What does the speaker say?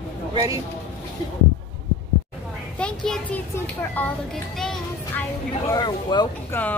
Ready? Thank you, Titi, for all the good things. You are welcome.